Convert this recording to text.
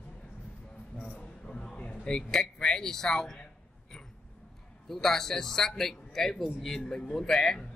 Thì cách vẽ như sau. Chúng ta sẽ xác định cái vùng nhìn mình muốn vẽ.